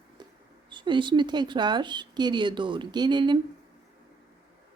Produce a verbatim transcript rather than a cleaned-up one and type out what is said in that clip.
Şöyle şimdi tekrar geriye doğru gelelim.